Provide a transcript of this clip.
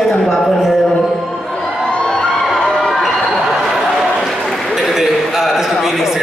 Tan guapo el día de hoy. This could be an Instagram.